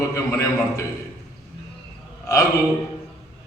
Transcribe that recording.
ಮನವಿ ಮಾಡ್ತೇವೆ. ಹಾಗೂ.